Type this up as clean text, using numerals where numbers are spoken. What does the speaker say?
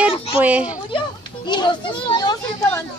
Pues. Y los niños estaban.